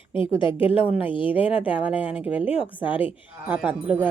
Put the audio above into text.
మీకు దగ్గరలో ఉన్న ఏదైనా దేవాలయానికి వెళ్ళి ఒకసారి ఆ పంతులు గారి.